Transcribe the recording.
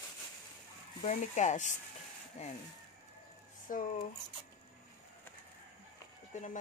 Vermicast. Yan. So, ito naman.